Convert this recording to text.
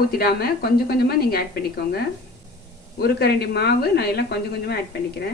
ஊற்றிடாமல் கொஞ்சம் கொஞ்சமாக நீங்கள் ஆட் பண்ணிக்கோங்க. ஒரு கரண்டி மாவு நான் எல்லாம் கொஞ்சம் கொஞ்சமாக ஆட் பண்ணிக்கிறேன்.